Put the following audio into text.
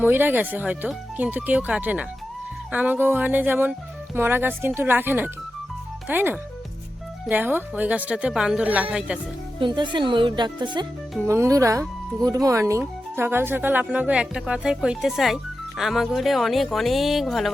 মইরা গেছে হয়তো, কিন্তু কেউ কাটে না। আমাকে ওখানে যেমন মরা গাছ কিন্তু রাখে না কেউ, তাই না? দেখো ওই গাছটাতে বান্দর লাফাইতেছে, শুনতেছেন ময়ূর ডাকতেছে। বন্ধুরা গুড মর্নিং। সকাল সকাল আপনাকে একটা কথাই কইতে চাই, আমাকে অনেক অনেক ভালো।